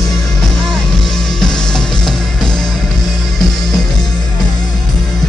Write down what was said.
(no speech)